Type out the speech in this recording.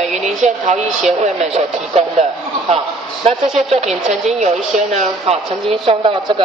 云林县陶艺协会们所提供的，那这些作品曾经有一些呢，曾经送到这个。